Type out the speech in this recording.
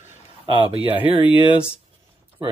But yeah, here he is.